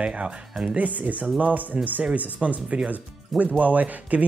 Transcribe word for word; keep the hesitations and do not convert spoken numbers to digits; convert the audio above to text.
Out. And this is the last in the series of sponsored videos with Huawei, giving